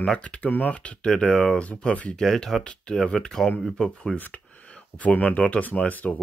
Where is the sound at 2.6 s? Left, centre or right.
Left.